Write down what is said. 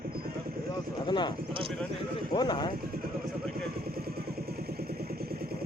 అదనా ఫోనా?